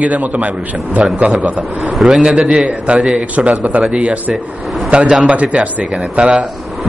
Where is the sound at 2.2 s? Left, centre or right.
Centre.